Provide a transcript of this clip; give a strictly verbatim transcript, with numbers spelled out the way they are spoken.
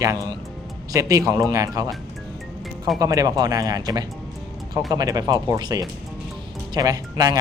อย่าง safety ของโรงงานเขาอะ เขาก็ไม่ได้มาเฝ้าหน้างานใช่ไหม เขาก็ไม่ได้ไปเฝ้า process ใช่ไหมหน้างาน